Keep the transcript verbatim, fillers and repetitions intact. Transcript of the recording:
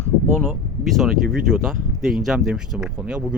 Onu bir sonraki videoda değineceğim demiştim o konuya. Bugün.